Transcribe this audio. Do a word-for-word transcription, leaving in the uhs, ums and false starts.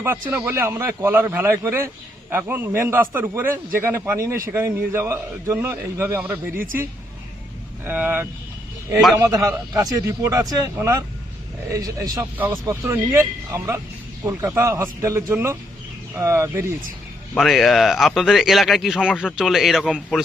পাচ্ছি না বলে আমরা কলার ভেলায় করে এখন মেন রাস্তার উপরে যেখানে পানি নেই সেখানে নিয়ে যাওয়ার জন্য এইভাবে আমরা বেরিয়েছি। আহ, এই মানে- আমাদের হা- কাছে রিপোর্ট আছে ওনার, এই এইসব কাগজপত্র নিয়ে আমরা কলকাতা হসপিটালের জন্য আহ, বেরিয়েছি। মানে আহ, আপনাদের এলাকায় কি সমস্যা হচ্ছে বলে এইরকম পরিস্থিতি?